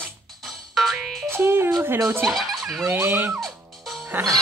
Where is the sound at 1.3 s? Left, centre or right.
Right.